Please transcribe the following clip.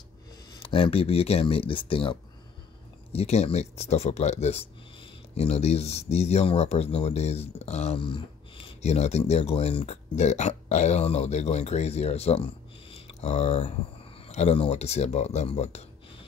And people, you can't make this thing up. You can't make stuff up like this. You know, these young rappers nowadays, you know, I think they're going, I don't know, they're going crazy or something. Or I don't know what to say about them, but